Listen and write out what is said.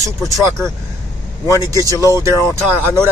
SuperTrucker, want to get your load there on time. I know